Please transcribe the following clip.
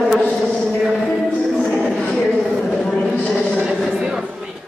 36 punten zijn 40, 65.